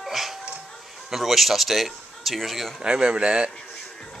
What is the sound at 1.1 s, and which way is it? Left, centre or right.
Speech, centre.